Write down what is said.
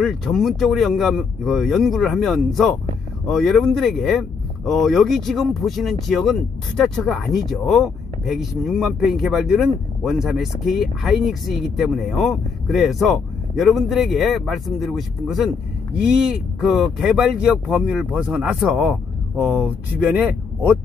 전문적으로 연구를 하면서 여러분들에게 여기 지금 보시는 지역은 투자처가 아니죠. 126만 평이 개발되는 원삼 SK 하이닉스이기 때문에요. 그래서 여러분들에게 말씀드리고 싶은 것은 이 그 개발 지역 범위를 벗어나서 주변에